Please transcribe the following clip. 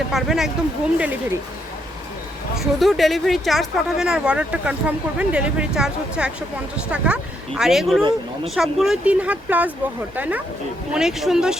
পারবেন একদম home delivery. শুধু ডেলিভারি চার্জ পাঠাবেন আর অর্ডারটা কনফার্ম করবেন। ডেলিভারি চার্জ হচ্ছে 150 টাকা। আর এগুলো সবগুলোই 3 হাত প্লাস বহর, তাই না? অনেক সুন্দর।